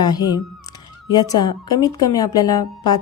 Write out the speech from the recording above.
आहे. याचा कमीत कमी आपल्याला 5.